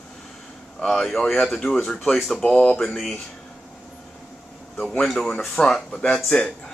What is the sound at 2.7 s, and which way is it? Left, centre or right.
Speech, centre.